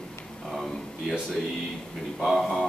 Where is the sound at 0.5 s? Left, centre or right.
Centre.